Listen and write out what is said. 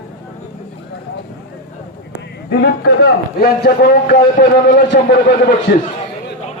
दिलीप कदम यांच्याकडून काळे पैलवानाला 100 रुपयाचे बक्षीस.